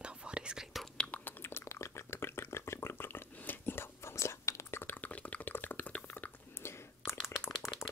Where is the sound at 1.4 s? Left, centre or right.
Left.